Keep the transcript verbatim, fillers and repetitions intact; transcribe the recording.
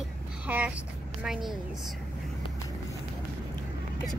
Past my knees. It's